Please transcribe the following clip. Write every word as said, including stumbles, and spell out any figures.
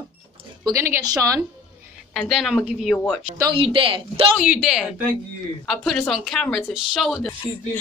We're gonna get Sean, and then I'm gonna give you your watch. Don't you dare. Don't you dare. I beg you. I put this on camera to show them.